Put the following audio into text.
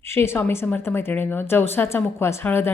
श्री स्वामी समर्थ मैत्रिणींनो, जवसाचा मुखवास हळद.